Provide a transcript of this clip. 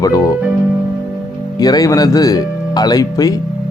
இறைவனது அழைப்பை.